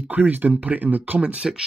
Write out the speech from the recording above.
Queries, then put it in the comment section.